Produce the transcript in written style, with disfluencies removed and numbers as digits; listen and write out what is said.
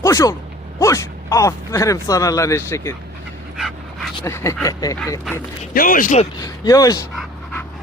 Koş oğlum. Koş. Aferin sana lan eşek. Yavaş lan. Yavaş.